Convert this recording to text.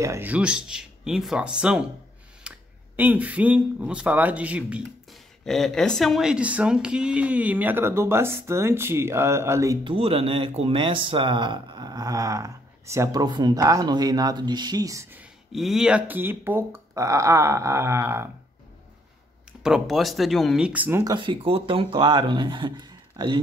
Reajuste, inflação. Enfim, vamos falar de gibi. Essa é uma edição que me agradou bastante a leitura, né? Começa a se aprofundar no reinado de X e aqui a proposta de um mix nunca ficou tão claro, né? A gente